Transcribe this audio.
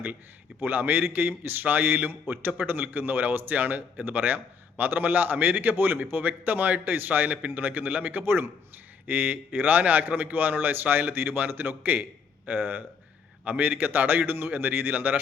ഇപ്പോൾ അമേരിക്കയും ഇസ്രായേലും ഒറ്റപ്പെട്ട് നിൽക്കുന്ന ഒരവസ്ഥയാണ് എന്ന് പറയാം. മാത്രമല്ല, അമേരിക്ക പോലും ഇപ്പോൾ വ്യക്തമായിട്ട് ഇസ്രായേലിനെ പിന്തുണയ്ക്കുന്നില്ല. മിക്കപ്പോഴും ഈ ഇറാനെ ആക്രമിക്കുവാനുള്ള ഇസ്രായേലിന്റെ തീരുമാനത്തിനൊക്കെ അമേരിക്ക തടയിടുന്നു എന്ന രീതിയിൽ അന്താരാഷ്ട്ര